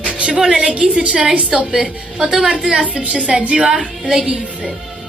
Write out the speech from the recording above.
Czy wolę leginsy czy rajstopy? Oto Martyna sobie przesadziła leginsy.